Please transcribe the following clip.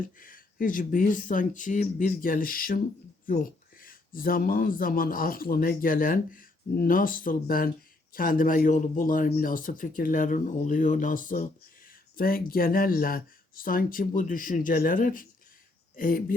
Hiçbir sanki bir gelişim yok. Zaman zaman aklına gelen nasıl ben kendime yolu bularım, nasıl fikirlerin oluyor, nasıl ve genelle sanki bu düşünceleri bir